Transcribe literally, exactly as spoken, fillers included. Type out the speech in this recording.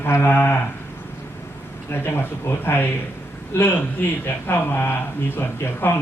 พารา ในจังหวัดสุโขทัยเริ่มที่จะเข้ามามีส่วนเกี่ยวข้อง